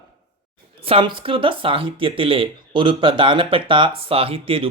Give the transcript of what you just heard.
സംസ്കൃത സാഹിത്യത്തിലെ ഒരു പ്രധാനപ്പെട്ട സാഹിത്യ.